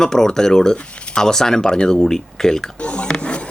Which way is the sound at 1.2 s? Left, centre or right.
Centre.